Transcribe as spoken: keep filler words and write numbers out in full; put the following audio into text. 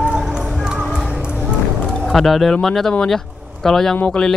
Ada delmannya teman-teman ya. Kalau yang mau keliling.